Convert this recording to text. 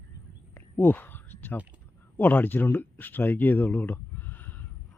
ഓ, ഓടടിച്ചിട്ടുണ്ട്, strike ചെയ്തോളൂ കേട്ടോ.